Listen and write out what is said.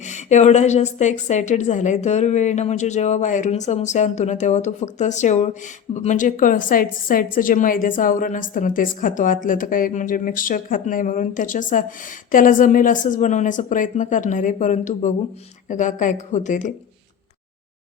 एवढा जास्त एक्सायटेड झाला आहे. दरवेळी ना, म्हणजे जेव्हा बाहेरून समोसे आणतो ना, तेव्हा तो फक्त शेव म्हणजे साईडचं जे मैद्याचं आवरण असतं ना, तेच खातो. आतलं तर काही म्हणजे मिक्सचर खात नाही. म्हणून त्याला जमेल असंच बनवण्याचा प्रयत्न करणार आहे, परंतु बघू का काय होते ते.